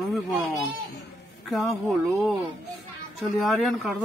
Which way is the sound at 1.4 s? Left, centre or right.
Centre.